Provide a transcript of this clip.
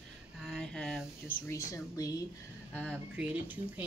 I have just recently created two paintings.